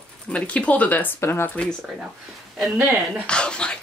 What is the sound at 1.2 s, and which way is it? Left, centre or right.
Speech, left.